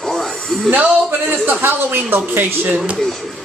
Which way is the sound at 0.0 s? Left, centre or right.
Centre.